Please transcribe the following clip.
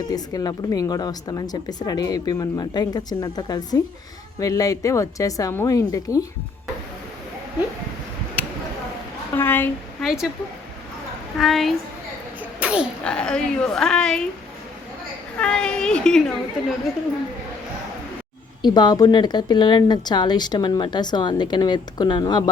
తీసుకెళ్ళినప్పుడు మేము కూడా వస్తామని చెప్పేసి రెడీ అయిపోయామన్నమాట. ఇంకా చిన్నతో కలిసి వెళ్ళైతే వచ్చేసాము ఇంటికి. హాయ్ హాయ్ చెప్పు. హాయ్. అయ్యో హాయ్ హాయ్ నవ్వుతున్నాడు. ఈ బాబు ఉన్నాడు కదా, పిల్లలంటే నాకు చాలా ఇష్టం అనమాట. సో అందుకని వెతుకున్నాను. ఆ.